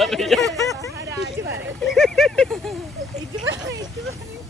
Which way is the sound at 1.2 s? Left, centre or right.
Right.